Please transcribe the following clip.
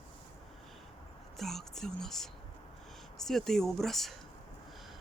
Так, це у нас святий образ.